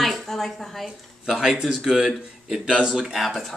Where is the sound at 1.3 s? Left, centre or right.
Centre.